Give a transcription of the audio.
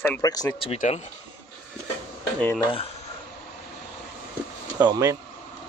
Front brakes need to be done, and oh man.